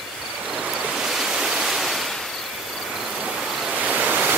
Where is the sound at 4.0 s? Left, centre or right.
Right.